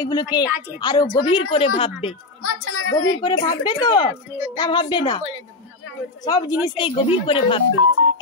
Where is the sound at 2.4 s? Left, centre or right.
Left.